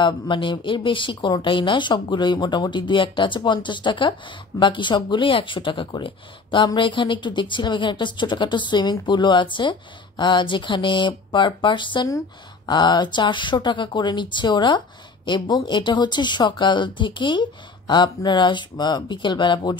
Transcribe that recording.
মানে এর বেশি কোনোটাই না, সবগুলোই মোটামুটি দুই একটা আছে 50 টাকা, বাকি সবগুলোই 100 টাকা করে। তো আমরা এখানে একটু দেখছিলাম, এখানে একটা ছোটখাটো সুইমিং পুলও আছে, যেখানে পার পার্সন 400 টাকা করে নিচ্ছে ওরা। এবং এটা হচ্ছে সকাল থেকেই আপনারা বিকেলবেলা পর্যন্ত।